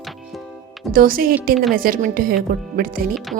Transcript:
Dosa ಹಿಟ್ಟಿಂದ measurement ಹೇಳ್ಕೊಟ್ಬಿಡ್ತೇನೆ.